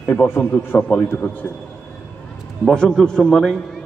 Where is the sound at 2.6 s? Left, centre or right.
Centre.